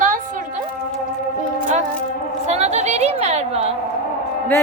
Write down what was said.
Sürdü. Al. Sana da vereyim mi Erva? Ver.